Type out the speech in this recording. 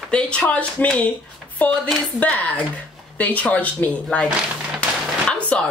They charged me for this bag. They charged me, like, I'm sorry.